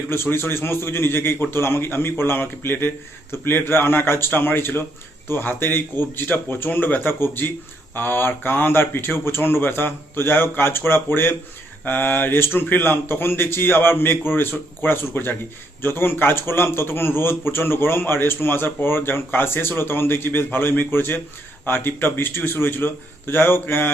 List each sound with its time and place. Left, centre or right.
0.1 s speech: left